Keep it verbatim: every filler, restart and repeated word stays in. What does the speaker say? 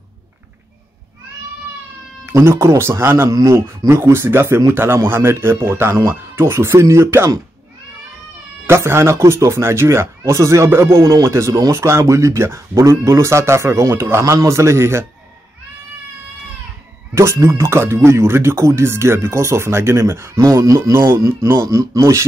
Onye cross ha na nnọọ nwee ka o si gafee Murtala Mohammed Airport anụnwa, just fenie piam, gafee ha na coast of Nigeria. Ọsọzi ebe ọbụla o nwetaziri onwesịkwa anya bụ Libya, bụrụ South Africa, o nwetara ama nnọzili ha ihe. Just look, look at the way you ridicule this girl because of na gịnị me no no no no no.